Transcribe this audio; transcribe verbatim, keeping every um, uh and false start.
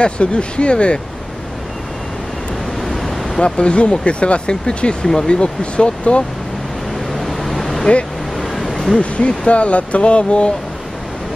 Adesso di uscire, ma presumo che sarà semplicissimo. Arrivo qui sotto e l'uscita la trovo.